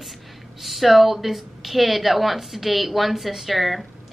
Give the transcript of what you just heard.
So this kid that wants to date one sister.